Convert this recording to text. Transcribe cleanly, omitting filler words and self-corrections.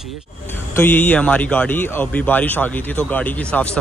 तो यही है हमारी गाड़ी। अभी बारिश आ गई थी तो गाड़ी की साफ।